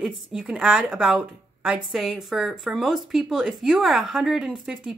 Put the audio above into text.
You can add about, I'd say for most people, if you are 150